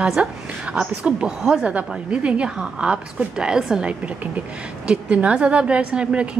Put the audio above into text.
लिहाजा आप इसको बहुत ज़्यादा पानी नहीं देंगे। हाँ, आप इसको डायरेक्ट सनलाइट में रखेंगे। जितना ज़्यादा आप डायरेक्ट सनलाइट में रखेंगे।